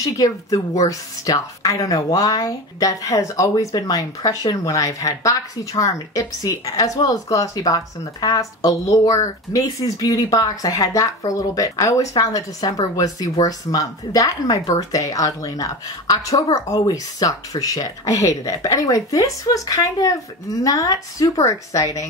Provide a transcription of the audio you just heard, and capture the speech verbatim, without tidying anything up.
Give the worst stuff. I don't know why. That has always been my impression when I've had BoxyCharm and Ipsy, as well as Glossybox in the past, Allure, Macy's Beauty Box. I had that for a little bit. I always found that December was the worst month. That and my birthday, oddly enough. October always sucked for shit. I hated it. But anyway, this was kind of not super exciting.